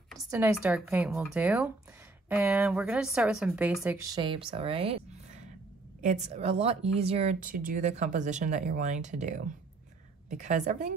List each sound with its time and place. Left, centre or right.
0.3 s speech: centre; by 10.9 s right